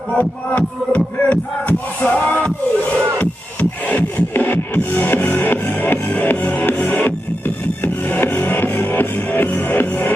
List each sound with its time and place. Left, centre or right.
0.2 s music: left